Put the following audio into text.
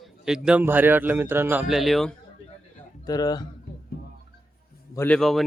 एकदम भारी वाटलं मित्रांनो आपल्याला येऊन. तर भोले बाबा.